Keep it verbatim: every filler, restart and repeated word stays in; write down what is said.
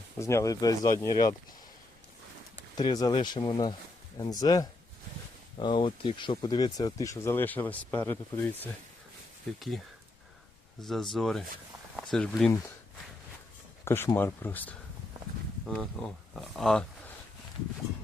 Зняли весь задній ряд. Три залишимо на Н З. А от якщо подивитися, от ті, що залишились спереду, подивіться, які зазори. Це ж, блін, кошмар просто. О, о, а.